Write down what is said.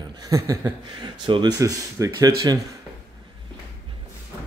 So this is the kitchen.